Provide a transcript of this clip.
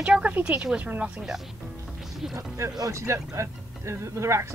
My geography teacher was from Nottingham. Oh, she was her accent.